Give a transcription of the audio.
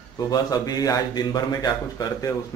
तो बस अभी आज दिन भर में क्या कुछ करते हैं उसमें।